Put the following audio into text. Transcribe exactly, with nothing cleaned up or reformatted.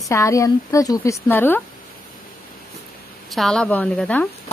శారీ అంతా చూపిస్తున్నారు, చాలా బాగుంది కదా.